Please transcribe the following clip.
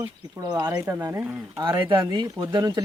ఇప్పుడు 6 అవుతుందని, 6 అవుతుంది పొద్దున్న నుంచి.